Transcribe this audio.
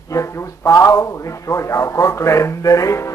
Iet jūs pauli šo jauko klenderi.